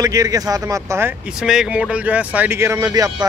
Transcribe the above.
Gear के साथ में आता है। इसमें एक मॉडल जो है साइड गियर में भी आता।